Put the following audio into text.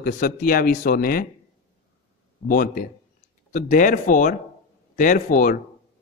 કે 2772. તો ધેરફોર.